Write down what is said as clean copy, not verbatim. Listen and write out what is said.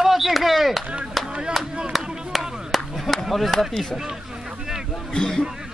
Cichy! Możesz zapisać.